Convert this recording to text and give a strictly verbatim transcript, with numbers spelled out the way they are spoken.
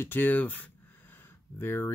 Very.